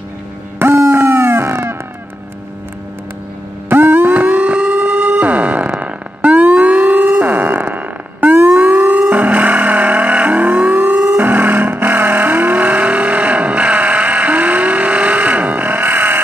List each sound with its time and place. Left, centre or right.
0.6 s dog: right
3.6 s music: right
8.4 s siren: right
11.1 s vehicle: right